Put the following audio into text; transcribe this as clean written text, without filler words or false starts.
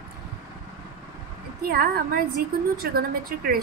এতিয়া আমাৰ যিকোনো ট্ৰিগনমেট্ৰিক।